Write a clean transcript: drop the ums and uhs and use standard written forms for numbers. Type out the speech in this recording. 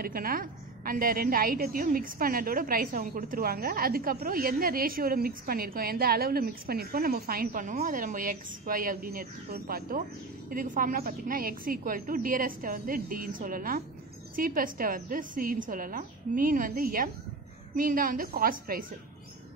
இருக்குன்னா அந்த ரெண்டு ஐட்டத்தையும் மிக்ஸ் பண்ணதோட ப்ரைஸ் அவங்க கொடுத்துருவாங்க. அதுக்கப்புறம் எந்த ரேஷியோவில் மிக்ஸ் பண்ணியிருக்கோம், எந்த அளவில் மிக்ஸ் பண்ணியிருக்கோம் நம்ம ஃபைண்ட் பண்ணுவோம். அதை நம்ம எக்ஸ் ஒய் அப்படின்னு எடுத்துக்கோன்னு பார்த்தோம். இதுக்கு ஃபார்முலா பார்த்தீங்கன்னா X equal to டியரஸ்ட்டை வந்து டின்னு சொல்லலாம், சீப்பஸ்ட்டை வந்து சின்னு சொல்லலாம், மீன் வந்து எம், மீன் தான் வந்து காஸ்ட் ப்ரைஸு.